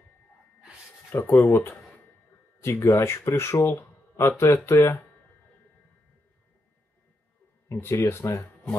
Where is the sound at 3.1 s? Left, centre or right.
Left.